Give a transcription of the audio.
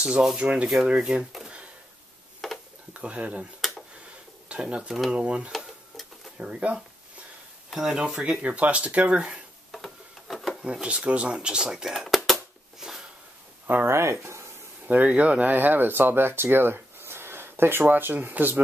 This is all joined together again. Go ahead and tighten up the middle one. Here we go. And then don't forget your Plasticover. And it just goes on just like that. Alright, there you go. Now you have it. It's all back together. Thanks for watching. This has been